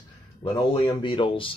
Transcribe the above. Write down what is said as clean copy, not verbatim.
Linoleum beetles,